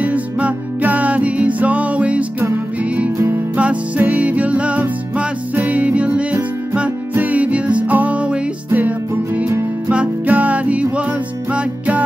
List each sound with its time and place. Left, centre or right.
0.0 s music: centre
3.5 s music: centre
9.8 s music: centre